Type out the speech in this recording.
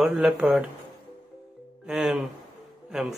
Leopard M.